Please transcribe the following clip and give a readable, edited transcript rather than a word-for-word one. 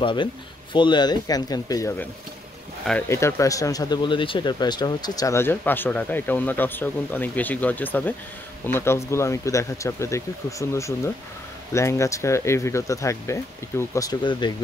পাবেন, ফোর লেয়ারে can can পেয়ে যাবেন। আর এটার প্রাইসটা আমি সাথে বলে দিচ্ছি, এটার প্রাইসটা হচ্ছে 4500 টাকা। এটা অন্য টপসটাও কিন্তু অনেক বেশি গর্জিয়াস হবে। অন্য টপসগুলো আমি একটু দেখাচ্ছি আপনাদেরকে, খুব সুন্দর সুন্দর লেহেঙ্গা আজকে এই ভিডিওতে থাকবে, একটু কষ্ট করে দেখবেন।